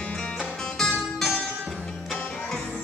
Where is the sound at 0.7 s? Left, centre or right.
Centre.